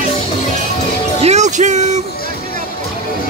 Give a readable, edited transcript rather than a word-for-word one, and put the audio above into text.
YouTube!